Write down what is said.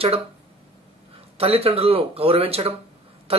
తల్లిదండ్రులను గౌరవించడం.